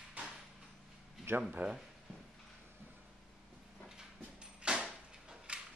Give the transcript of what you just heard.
جنبها.